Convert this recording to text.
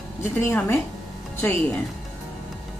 जितनी हमें चाहिए।